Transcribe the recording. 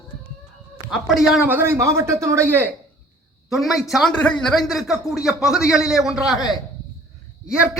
அப்படியான மதுரை மாவட்டத்தினுடைய தொன்மை சான்றுகள் நிறைந்திருக்கக்கூடிய பகுதிகளிலே ஒன்றாக இயற்கை.